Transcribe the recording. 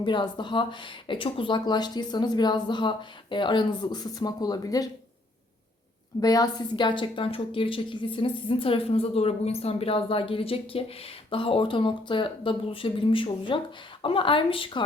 Biraz daha çok uzaklaştıysanız biraz daha aranızı ısıtmak olabilir. Veya siz gerçekten çok geri çekildiyseniz sizin tarafınıza doğru bu insan biraz daha gelecek ki daha orta noktada buluşabilmiş olacak. Ama ermiş.